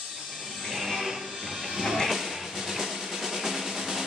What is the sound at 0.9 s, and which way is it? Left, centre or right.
Music, centre.